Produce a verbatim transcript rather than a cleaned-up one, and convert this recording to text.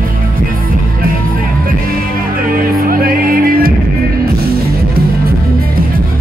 Kiss so bad, say, baby this, baby that.